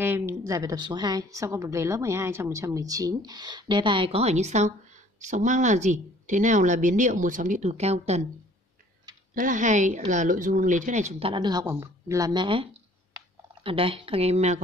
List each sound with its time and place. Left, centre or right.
0.0 s a woman's voice: centre; by 8.2 s right
9.3 s a woman's voice: right